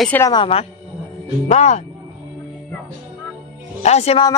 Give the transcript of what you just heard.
Ay, sila mama? Ma! Eh, si mama.